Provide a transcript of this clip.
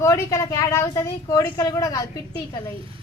కోడికలకు add అవుతుంది, కోడికలు కూడా కాదు, పిట్టీకలు.